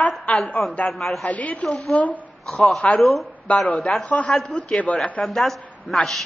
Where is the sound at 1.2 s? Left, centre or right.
Left.